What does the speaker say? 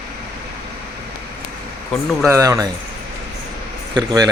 கொன்று விடாத அவனை கிறுக்கு வயல.